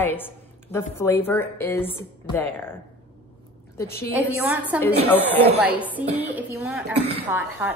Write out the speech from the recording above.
The flavor is there. The cheese If you want something spicy, if you want a hot, hot